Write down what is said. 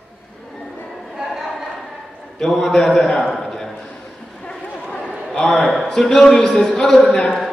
Don't want that to happen again. All right, so no nuisance. Other than that,